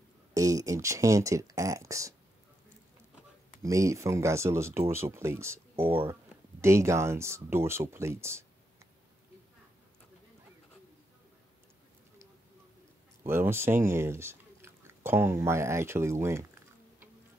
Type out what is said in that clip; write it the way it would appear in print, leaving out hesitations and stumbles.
A enchanted axe made from Godzilla's dorsal plates or Dagon's dorsal plates. What I'm saying is, Kong might actually win.